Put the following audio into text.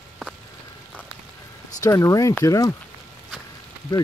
It's starting to rain, kiddo. You better